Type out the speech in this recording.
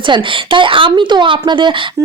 তাই আমি তো আপনাদের।